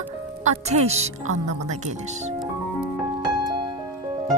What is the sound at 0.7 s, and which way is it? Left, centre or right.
Speech, centre.